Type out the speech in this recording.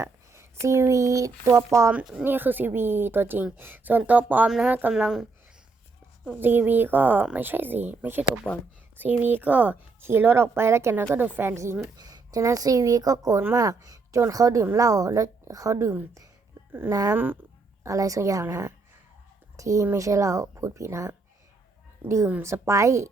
CV ตัวปลอมนี่คือ CV ตัวจริง ส่วนตัวปลอมนะฮะกำลัง CV ก็ไม่ใช่สิไม่ใช่ตัวปลอม CV ก็ขี่รถออกไปแล้วจากนั้นก็โดนแฟนทิ้ง จากนั้น CV ก็โกรธมาก จนเขาดื่มเหล้าแล้วเขาดื่ม น้ำอะไรสักอย่างนะฮะ ที่ไม่ใช่เหล้าพูดผิดนะครับ ดื่มสไปซ์